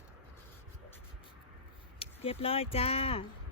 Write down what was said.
เรียบร้อยจ้า